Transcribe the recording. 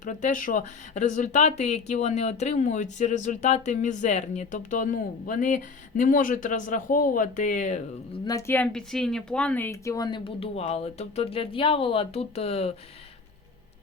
Про те, що результати, які вони отримують, ці результати мізерні. Тобто, ну, вони не можуть розраховувати на ті амбіційні плани, які вони будували. Тобто для дьявола тут.